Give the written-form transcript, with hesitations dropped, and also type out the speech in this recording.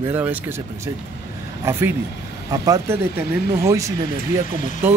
Primera vez que se presenta. Afinia, aparte de tenernos hoy sin energía como todo